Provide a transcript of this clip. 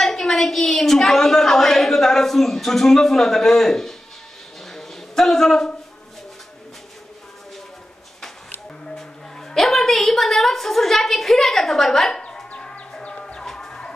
के माने कि चुकंदर कह जाई के तारा सुन छुछुंदर सुना ताटे। चलो चलो। ए मर्दे, ई बंदरवा ससुर जाके फिर आ जाता बरबर।